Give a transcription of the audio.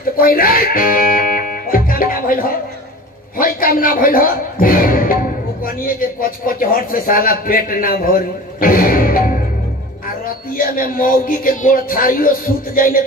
तो कहीं रे होई काम ना भइल हो, होई काम ना भइल हो। वो कनिए के कच कच हट से साला पेट ना भरी। आ रतिया में मौगी के गोड़ थारियो सूत जाइने।